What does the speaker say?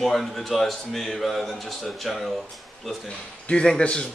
More individualized to me rather than just a general lifting. Do you think this is